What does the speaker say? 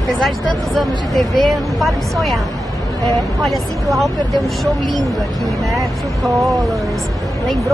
Apesar de tantos anos de TV, eu não paro de sonhar. Olha, Cyndi Lauper deu um show lindo aqui, né? True Colors, lembrou.